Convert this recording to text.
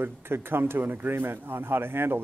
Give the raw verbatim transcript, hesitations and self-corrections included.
Could come to an agreement on how to handle.